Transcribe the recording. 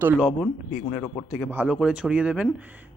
লবণ বেগুনের ওপর থেকে ভালো করে ছড়িয়ে দেবেন।